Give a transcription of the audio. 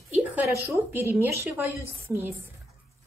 И хорошо перемешиваю смесь.